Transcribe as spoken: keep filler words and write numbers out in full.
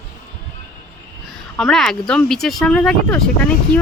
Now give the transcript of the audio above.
আমরা একদম বিচের সামনে থাকি তো, সেখানে কি।